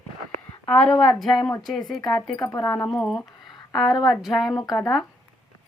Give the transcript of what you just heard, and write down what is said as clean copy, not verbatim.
ఆరవ అధ్యాయం వచ్చేసి కార్తీక పురాణము ఆరవ అధ్యాయము కథ.